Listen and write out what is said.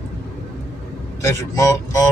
Też